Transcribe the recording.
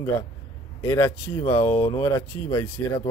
Era chiva o no era chiva y si era tu